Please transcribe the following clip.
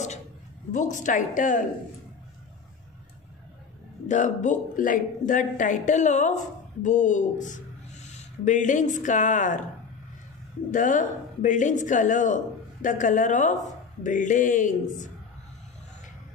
Books title. The book, like the title of books. Buildings car. The buildings color. The color of buildings.